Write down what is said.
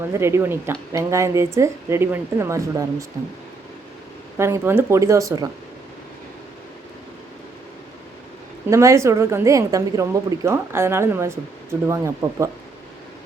வந்து ரெடி பண்ணிக்கிட்டான். வெங்காயம் தேய்ச்சி ரெடி பண்ணிட்டு இந்த மாதிரி சுட ஆரம்பிச்சிட்டாங்க. பாருங்கள், இப்போ வந்து பொடி தோசை சுடுறான். இந்த மாதிரி சுடுறதுக்கு வந்து எங்கள் தம்பிக்கு ரொம்ப பிடிக்கும். அதனால் இந்த மாதிரி சுடுவாங்க அப்பப்போ.